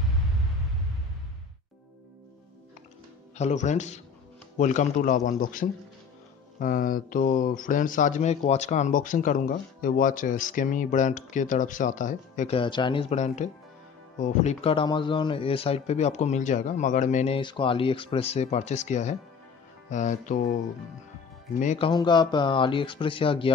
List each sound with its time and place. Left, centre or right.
3.3 s speech: left
21.5 s speech: left